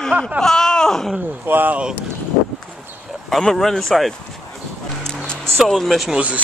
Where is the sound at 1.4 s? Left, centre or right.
Right.